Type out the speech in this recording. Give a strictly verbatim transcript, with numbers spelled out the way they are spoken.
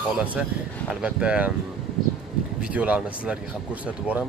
Xohlasa, albatta videolarni sizlarga ham ko'rsatib boraman.